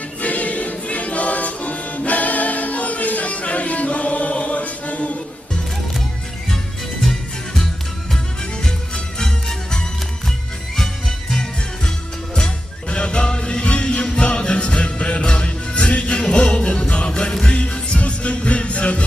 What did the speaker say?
Глядає її в танець вибирай, сидів голуб на вербі, спустив крильця.